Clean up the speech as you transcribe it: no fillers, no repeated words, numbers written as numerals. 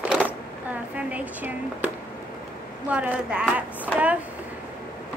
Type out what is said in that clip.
Foundation, a lot of that stuff.